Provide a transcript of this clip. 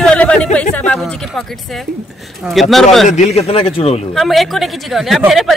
चुरौले बानी पैसा बाबूजी के पॉकेट से। कितना रुपया? दिल कितना के चुरौलू? हम एको नहीं चुरौले, अब ढेरे।